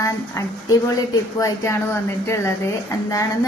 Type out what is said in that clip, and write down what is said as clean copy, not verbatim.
അടിപൊളി ടിപ്പുമായിട്ടാണ് വന്നിട്ടുള്ളത്. എന്താണെന്ന്